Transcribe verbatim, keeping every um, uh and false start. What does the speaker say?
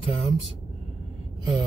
Times. Uh,